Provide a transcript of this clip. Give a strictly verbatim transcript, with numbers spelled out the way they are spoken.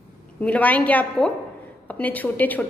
मिलवाएंगे आपको अपने छोटे छोटे।